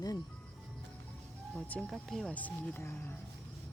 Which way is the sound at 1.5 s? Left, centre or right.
Centre.